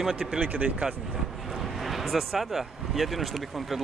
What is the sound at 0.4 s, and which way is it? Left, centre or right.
Speech, right.